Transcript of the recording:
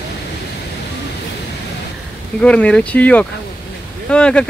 Горный ручеек. Ой, как.